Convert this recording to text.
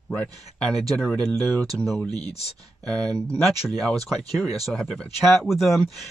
Right? And it generated little to no leads. And naturally, I was quite curious, so I had a bit of a chat with them.